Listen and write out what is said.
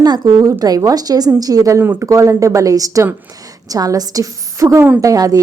నాకు dry wash చేసిన చీరలు ముట్టుకోవాలంటే భలే ఇష్టం. చాలా స్టిఫ్గా ఉంటాయి. అది.